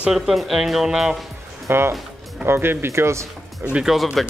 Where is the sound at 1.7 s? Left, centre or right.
Right.